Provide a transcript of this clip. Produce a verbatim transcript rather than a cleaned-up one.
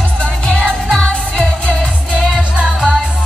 Нет на свете снежного.